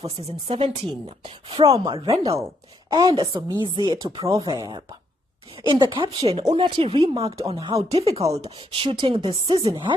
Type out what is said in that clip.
For season 17, from Randall and Somizi to Proverb. In the caption, Unathi remarked on how difficult shooting this season had